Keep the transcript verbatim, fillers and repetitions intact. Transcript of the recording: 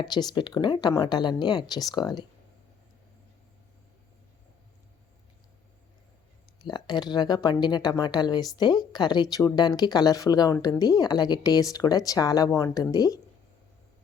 Cut చేసి పెట్టుకున్న టమాటాలన్నీ add చేసుకోవాలి. ఇలా ఎర్రగా పండిన టమాటాలు వేస్తే కర్రీ చూడ్డానికి కలర్ఫుల్గా ఉంటుంది, అలాగే టేస్ట్ కూడా చాలా బాగుంటుంది.